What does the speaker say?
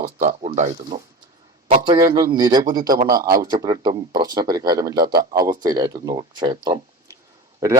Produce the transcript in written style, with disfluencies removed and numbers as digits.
അവസ്ഥ ഉണ്ടായിരുന്നു. ഭക്തജനങ്ങൾ നിരവധി തവണ ആവശ്യപ്പെട്ടിട്ടും പ്രശ്നപരിഹാരമില്ലാത്ത അവസ്ഥയിലായിരുന്നു ക്ഷേത്രം.